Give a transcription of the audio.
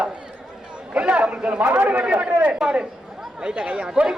இல்ல, மாடு வெற்றி பெற்றது. மாடு. லைட்டா கையை. கொடி.